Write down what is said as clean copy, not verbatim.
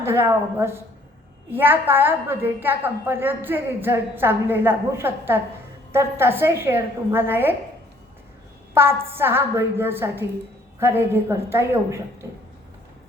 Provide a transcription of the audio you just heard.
15 August या काळामध्ये त्या कंपन्यांचे रिझल्ट चांगले लागू शकतात, तर तसे शेअर तुम्हाला एक 5-6 महिन्यासाठी खरेदी करता येऊ शकते.